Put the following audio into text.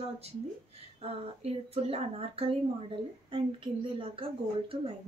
వచ్చింది. ఇది full Anarkali model and కింద ఇలాగా గోల్డ్తో లైన్.